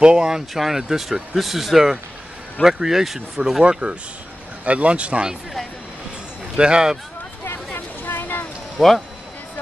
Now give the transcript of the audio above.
Bo'an China District. This is their recreation for the workers at lunchtime. They have what?